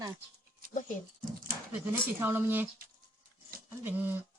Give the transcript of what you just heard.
บ่เห็น เป็นในสีเทาแล้วมั้ย มันเป็น